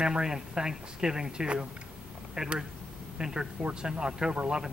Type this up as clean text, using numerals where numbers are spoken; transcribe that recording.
Memory and thanksgiving to Edward Mintert Fortson, October 11,